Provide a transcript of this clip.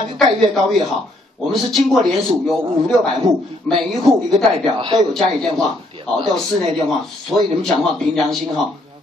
盖越高越好。我们是经过联署，有500-600户，每一户一个代表，都有家里电话，好，都有室内电话，所以你们讲话凭良心哈。